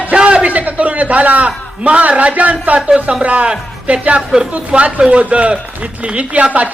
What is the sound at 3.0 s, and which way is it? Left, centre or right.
Speech, right.